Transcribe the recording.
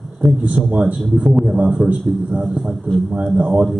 Thank you so much. And before we have our first speakers, I'd just like to remind the audience.